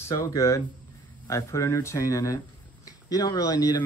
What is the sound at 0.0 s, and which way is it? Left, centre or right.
Speech, centre.